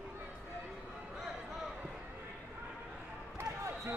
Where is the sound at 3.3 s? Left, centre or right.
Right.